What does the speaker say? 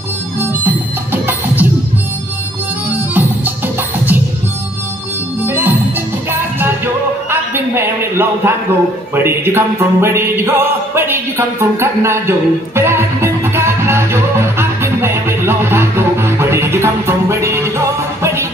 I've been married long time ago. Where did you come from? Where did you go? Where did you come from, Cotton Eye Joe? If it hadn't been for Cotton Eye Joe, I've been married long time ago. Where did you come from? Where did you go? Where did